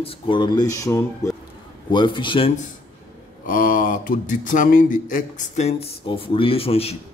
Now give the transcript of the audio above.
Correlation coefficient to determine the extent of relationship.